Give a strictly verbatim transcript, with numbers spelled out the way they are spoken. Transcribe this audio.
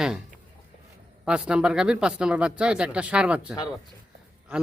হ্যাঁ, পাঁচ নাম্বার গাভীর পাঁচ নাম্বার বাচ্চা, এটা একটা ষাঁড় বাচ্চা। ষাঁড় বাচ্চা।